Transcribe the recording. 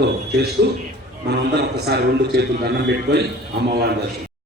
చేస్తూ మనమందరం ఒకసారి రెండు చేతులు దండం పెట్టుకొని అమ్మవారి దర్శనం.